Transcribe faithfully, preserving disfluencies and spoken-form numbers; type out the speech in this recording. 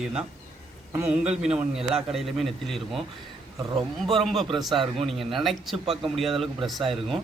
நம்ம உங்கள் மீனவன் எல்லா கடையிலுமே நெத்திலி இருக்கும். ரொம்ப ரொம்ப ஃப்ரெஷ்ஷாக இருக்கும். நீங்கள் நினச்சி பார்க்க முடியாத அளவுக்கு ஃப்ரெஷ்ஷாக இருக்கும்.